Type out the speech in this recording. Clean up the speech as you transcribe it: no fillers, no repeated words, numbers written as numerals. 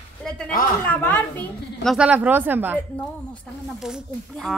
Le tenemos la Barbie. No está la Frozen, va. No, no están andando por un cumpleaños.